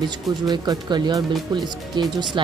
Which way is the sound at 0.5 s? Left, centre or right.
Centre.